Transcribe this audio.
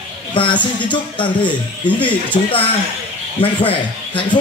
Và xin kính chúc toàn thể quý vị chúng ta mạnh khỏe, hạnh phúc.